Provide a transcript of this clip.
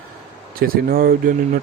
જેથી નવા વિડીયોની.